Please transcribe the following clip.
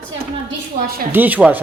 আপনার dish washer. Dish washer.